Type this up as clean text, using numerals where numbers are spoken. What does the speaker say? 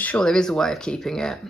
Sure, there is a way of keeping it.